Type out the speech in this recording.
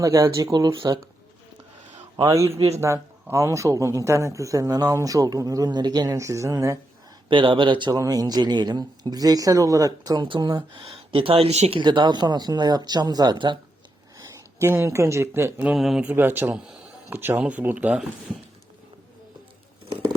Gelecek olursak A101'den almış olduğum, internet üzerinden almış olduğum ürünleri gelin sizinle beraber açalım ve inceleyelim. Yüzeysel olarak tanıtımını detaylı şekilde daha sonrasında yapacağım zaten. Gelin ilk öncelikle ürünümüzü bir açalım. Bıçağımız burada.